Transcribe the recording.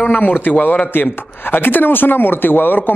Un amortiguador a tiempo. Aquí tenemos un amortiguador.